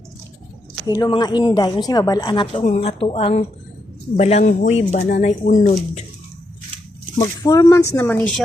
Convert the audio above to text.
Hello mga inday, unsay mabal-an nato ang ato ang balanghoy ba nanay unod. Mag 4 months naman ni siya.